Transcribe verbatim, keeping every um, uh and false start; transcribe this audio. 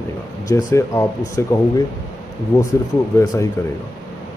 जैसे आप उससे कहोगे वो सिर्फ वैसा ही करेगा।